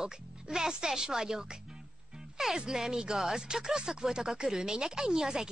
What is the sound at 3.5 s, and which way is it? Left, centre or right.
A woman's voice, right.